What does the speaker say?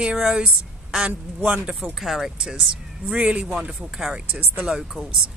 Heroes and wonderful characters, really wonderful characters, the locals.